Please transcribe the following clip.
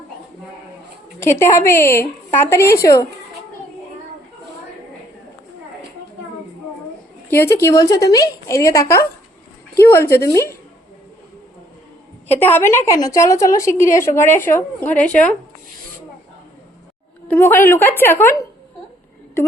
খেতে হবে, তাড়াতাড়ি এসো। কি হচ্ছে? কি বলছো তুমি? এদিকে তাকাও, কি বলছো তুমি? খেতে হবে না কেন? চলো চলো, শিগগিরই এসো, ঘরে এসো, ঘরে এসো। তুমি ওখানে লুকাচ্ছ এখন? তুমি।